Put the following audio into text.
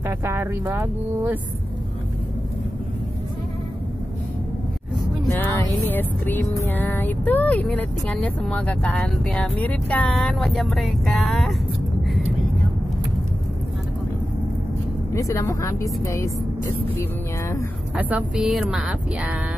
Kakak Ari bagus. Nah, ini es krimnya. Itu ini lettingannya semua Kakak Andrea. Mirip kan wajah mereka. Ini sudah mau habis guys es krimnya. Pak sopir, maaf ya.